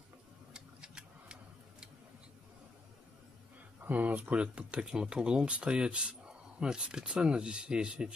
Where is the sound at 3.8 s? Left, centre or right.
Right.